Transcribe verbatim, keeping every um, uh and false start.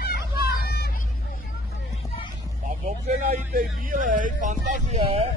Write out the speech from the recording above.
Tak dobře najítej, bílej, fantazie.